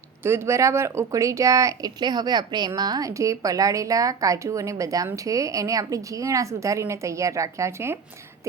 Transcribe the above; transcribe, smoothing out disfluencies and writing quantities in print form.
દૂધ બરાબર ઉકળી જાય એટલે હવે આપણે એમાં જે પલાળેલા કાજુ અને બદામ છે એને આપણે ઝીણા સુધારીને તૈયાર રાખ્યા છે.